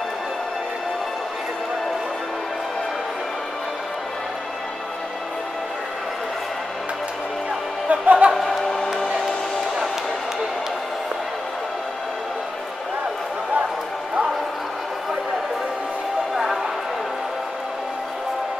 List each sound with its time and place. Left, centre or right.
7.9 s speech: right